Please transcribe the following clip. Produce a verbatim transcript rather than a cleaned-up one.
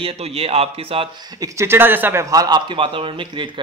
है तो ये आपके साथ एक चिड़चिड़ा जैसा व्यवहार आपके वातावरण में क्रिएट कर।